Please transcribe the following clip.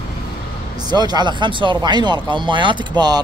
الزوج على 45 ورقة، اميات كبار.